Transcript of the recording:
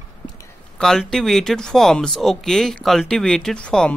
Cultivated forms, okay, cultivated forms.